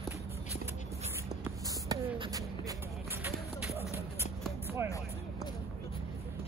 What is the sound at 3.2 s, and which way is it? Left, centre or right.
Run, centre.